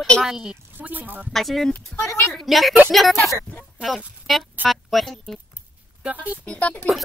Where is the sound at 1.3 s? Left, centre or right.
Centre.